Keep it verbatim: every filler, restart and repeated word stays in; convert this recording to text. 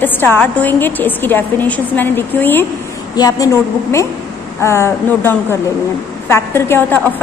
Start doing it. इसकी definitions मैंने लिखी हुई हैं, ये आपने नोटबुक में नोट डाउन कर लेनी है। फैक्टर क्या होता है?